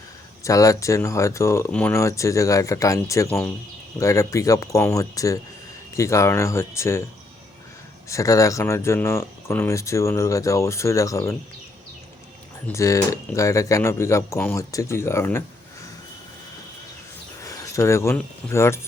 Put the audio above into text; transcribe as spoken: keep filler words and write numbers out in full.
চালাচ্ছেন, হয়তো মনে হচ্ছে যে গাড়িটা টানছে কম, গাড়িটা পিক আপ কম হচ্ছে, কী কারণে হচ্ছে সেটা দেখানোর জন্য কোনো মিস্ত্রি বন্ধুর কাছে অবশ্যই দেখাবেন যে গাড়িটা কেন পিক আপ কম হচ্ছে, কী কারণে। তো দেখুন ভিউয়ার্স।